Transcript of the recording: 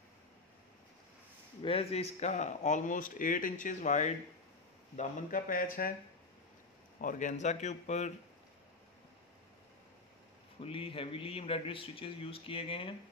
वैसे इसका almost 8 inches wide दामन का पैच है ऑर्गेन्जा के ऊपर fully heavily embroidery stitches use किए गए हैं।